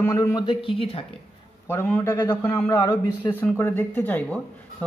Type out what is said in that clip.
পরমাণুর মধ্যে কি কি থাকে? পরমাণুটাকে যখন আমরা আরও বিশ্লেষণ করে দেখতে চাইব, তখন।